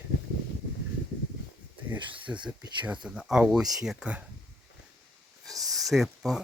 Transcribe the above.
Теж все запечатано. А ось яка. Все.